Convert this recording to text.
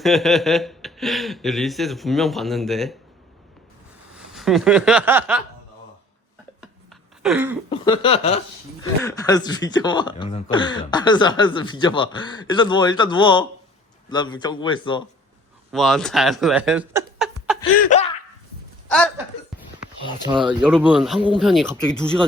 릴스에서 분명 봤는데. 알았어, 비켜봐. 영상 꺼 일단. 알았어, 알았어, 비켜봐. 일단 누워, 일단 누워. 나 경고했어. One Thailand. 아, 자, 여러분, 항공편이 갑자기 2시간.